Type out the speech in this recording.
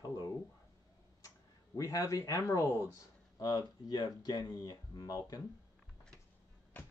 Hello. We have the Emeralds of Yevgeni Malkin.